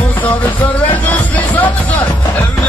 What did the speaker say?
Sarı ver, sarı.